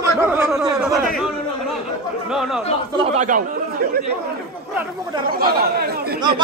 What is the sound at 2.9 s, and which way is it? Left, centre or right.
Speech, right.